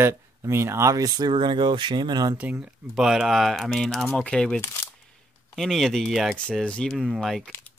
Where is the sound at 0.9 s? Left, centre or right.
Right.